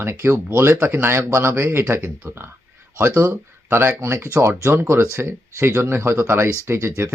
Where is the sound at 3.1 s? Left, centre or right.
Right.